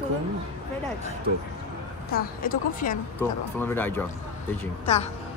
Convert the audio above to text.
Verdade. Tô. Tá, eu tô confiando. Tô, tá falando a verdade, ó. Dedinho. Tá.